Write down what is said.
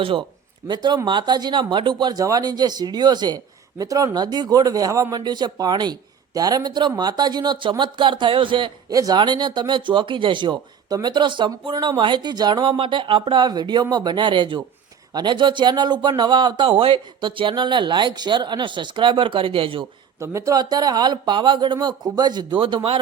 છો મિત્રો, માતાજીના મઢ ઉપર જવાની જે સીડીઓ છે મિત્રો, નદી ગોળ વહેવા માંડ્યું છે પાણી. ત્યારે મિત્રો, માતાજીનો ચમત્કાર થયો છે એ જાણીને તમે ચોંકી જશો. તો મિત્રો, સંપૂર્ણ માહિતી જાણવા માટે આપણા આ વિડીયોમાં બન્યા રહેજો અને જો ચેનલ ઉપર નવા આવતા હોય તો ચેનલને લાઇક, શેર અને સબસ્ક્રાઈબર કરી દેજો. તો મિત્રો, અત્યારે હાલ પાવાગઢમાં ખૂબ જ ધોધમાર.